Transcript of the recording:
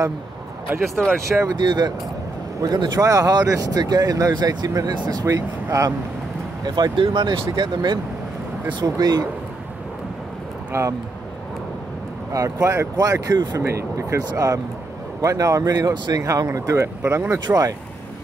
I just thought I'd share with you that we're going to try our hardest to get in those 80 minutes this week. If I do manage to get them in, this will be quite a coup for me, because right now I'm really not seeing how I'm going to do it, but I'm going to try.